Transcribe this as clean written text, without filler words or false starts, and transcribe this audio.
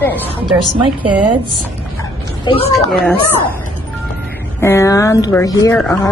There's my kids. Yes. And we're here at